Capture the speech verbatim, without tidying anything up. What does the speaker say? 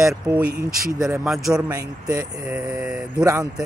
Poi incidere maggiormente eh, durante.